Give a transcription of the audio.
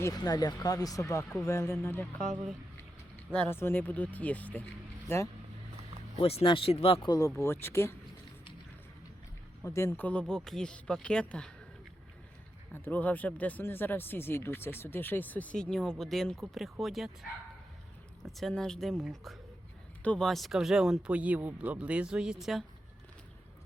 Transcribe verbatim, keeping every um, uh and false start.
Їх налякав і собаку вели налякали. Зараз вони будуть їсти. Да? Ось наші два колобочки. Один колобок їсть з пакета, а друга вже буде. Вони зараз всі зійдуться. Сюди ще й з сусіднього будинку приходять. Оце наш димок. То Васька вже он поїв, облизується.